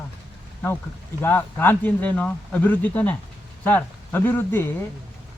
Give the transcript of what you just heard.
ನಾವು ಈಗ ಕ್ರಾಂತಿ ಅಂದ್ರೇನು? ಅಭಿವೃದ್ಧಿ ತಾನೆ ಸರ್. ಅಭಿವೃದ್ಧಿ.